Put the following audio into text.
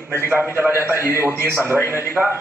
नलिका में चला जाता है। ये होती है संग्रही नलिका।